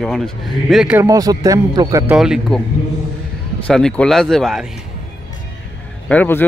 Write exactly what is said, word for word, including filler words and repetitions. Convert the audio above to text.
Mire qué hermoso templo católico, San Nicolás de Bari. Pero pues Dios.